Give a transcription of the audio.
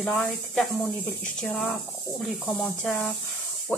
Like، دعموني بالاشتراك و les commentaires.